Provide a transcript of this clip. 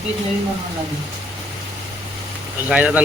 Piece नवीन बनवायला लागेल. गाय आता.